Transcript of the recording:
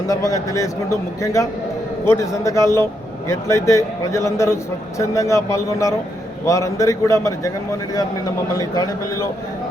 సందర్భంగా తెలియజేసుకుంటూ, ముఖ్యంగా కోటి సంతకాల్లో ఎట్లయితే ప్రజలందరూ స్వచ్ఛందంగా పాల్గొన్నారో వారందరికీ కూడా మరి జగన్మోహన్ రెడ్డి గారు నిన్న మమ్మల్ని తాడేపల్లిలో